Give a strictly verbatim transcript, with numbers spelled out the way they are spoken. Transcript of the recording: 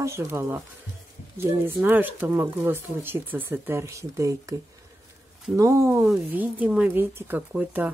Ухаживала. Я не знаю, что могло случиться с этой орхидейкой. Но, видимо, видите, какой-то